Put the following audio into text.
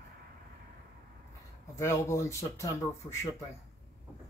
Available in September for shipping.